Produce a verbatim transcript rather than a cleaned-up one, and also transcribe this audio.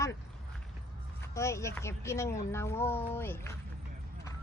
เฮ้ย อย่าเก็บกินองุ่นนะโว้ย